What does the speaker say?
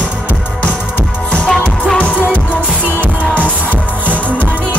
Dans l'écho de nos silences, comme un.